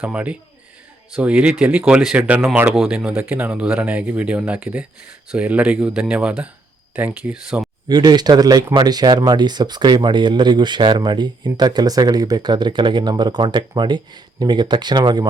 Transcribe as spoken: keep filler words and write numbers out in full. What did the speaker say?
ಮಾಡಿ. ಸೊ ಈ ರೀತಿಯಲ್ಲಿ ಕೋಲಿ ಶೆಡ್ಡನ್ನು ಮಾಡಬಹುದು ಎನ್ನುವುದಕ್ಕೆ ನಾನೊಂದು ಉದಾಹರಣೆಯಾಗಿ ವಿಡಿಯೋವನ್ನು ಹಾಕಿದೆ. ಸೊ ಎಲ್ಲರಿಗೂ ಧನ್ಯವಾದ. Thank you so. Video ಇಷ್ಟ ಆದರೆ ಲೈಕ್ ಮಾಡಿ, ಶೇರ್ ಮಾಡಿ, ಸಬ್ಸ್ಕ್ರೈಬ್ ಮಾಡಿ, ಎಲ್ಲರಿಗೂ ಶೇರ್ ಮಾಡಿ. ಇಂಥ ಕೆಲಸಗಳಿಗೆ ಬೇಕಾದರೆ ಕೆಳಗೆ ನಂಬರ್ ಕಾಂಟ್ಯಾಕ್ಟ್ ಮಾಡಿ, ನಿಮಗೆ ತಕ್ಷಣವಾಗಿ.